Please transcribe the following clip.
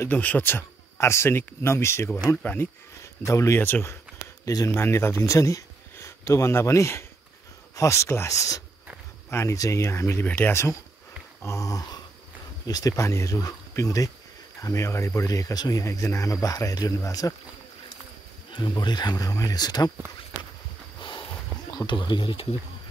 एकदम स्वच्छ, आर्सेनिक नमिसिएको भनौँ न पानी, WHOले जुन मान्यता दिन्छ नि त्योभन्दा पनि फर्स्ट क्लास पानी चाहिँ यहाँ हामीले भेटेका छौँ। यस्तै पानीहरू पिउँदै हामी अगाडि बढिरहेका छौँ। यहाँ एकजना आमा बाख्रा हेरिरहनु भएको छ। बढी राम्रो रमाइलो छ ठाउँ। फोटो घरिघरि ठुलो।